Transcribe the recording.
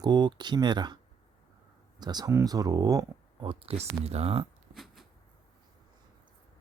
키메라. 자, 성소로 얻겠습니다.